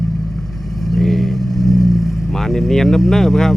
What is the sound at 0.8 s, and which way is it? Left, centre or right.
Vehicle, centre.